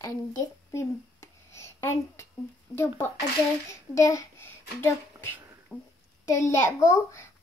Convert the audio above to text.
And this we and the Lego.